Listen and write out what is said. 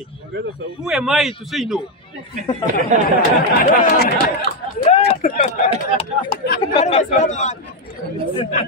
Who am I to say no?